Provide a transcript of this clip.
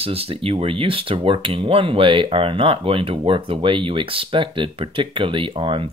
That you were used to working one way are not going to work the way you expected, particularly on